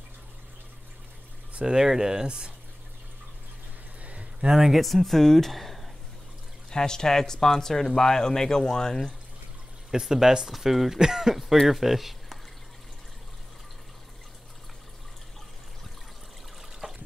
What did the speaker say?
So there it is. And I'm gonna get some food. Hashtag sponsored by Omega One. It's the best food for your fish.